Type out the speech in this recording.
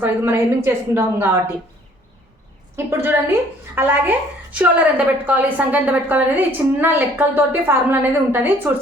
ఇది మనం హెమ్మింగ్ చేసుకుంటాం కాబట్టి. ఇప్పుడు చూడండి, అలాగే షోల్డర్ ఎంత పెట్టుకోవాలి, సంఖ ఎంత పెట్టుకోవాలి అనేది చిన్న లెక్కలతోటి ఫార్ములా అనేది ఉంటుంది.